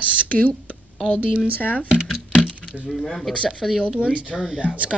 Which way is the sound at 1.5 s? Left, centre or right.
Left.